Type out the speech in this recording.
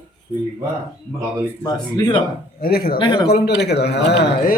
তুই লিখবা, দাদা লিখতেছে। বাস, লিখে দাও। রেখে দাও। রেখে দাও। কলমটা রেখে দাও, হ্যাঁ।